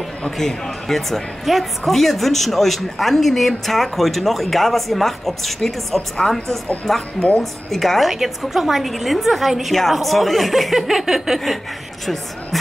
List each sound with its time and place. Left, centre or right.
0.4 s a woman's voice: centre
8.1 s speech: centre